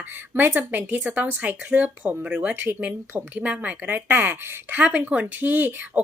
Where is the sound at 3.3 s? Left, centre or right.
Right.